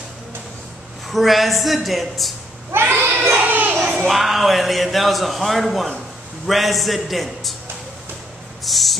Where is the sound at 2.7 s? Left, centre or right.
Right.